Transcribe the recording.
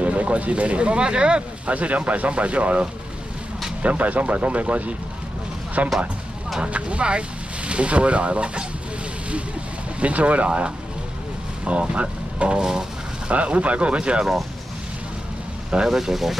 也没关系，美女。还是200、300就好了，200、300都没关系，300。 500。恁做伙来吗？恁做伙来啊？哦啊哦，啊500个有欲食无？来，要欲食500。